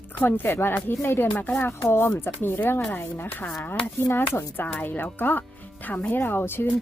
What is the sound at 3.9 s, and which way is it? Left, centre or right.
Speech, left.